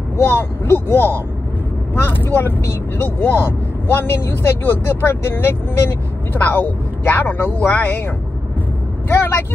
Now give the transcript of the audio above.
Warm, lukewarm. Huh? You want to be lukewarm. One minute you said you a good person, then the next minute you talk about, oh, y'all don't know who I am. Girl, like you.